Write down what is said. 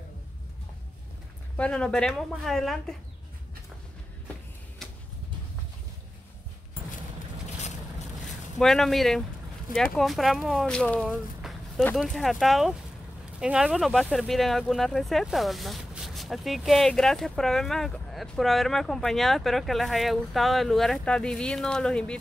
Bueno, nos veremos más adelante. Bueno, miren, ya compramos los dulces atados. En algo nos va a servir en alguna receta, ¿verdad? Así que gracias por haberme acompañado. Espero que les haya gustado. El lugar está divino. Los invito.